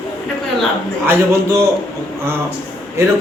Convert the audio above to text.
এটা কোনো লাভ নেই। আজ পর্যন্ত এরকম।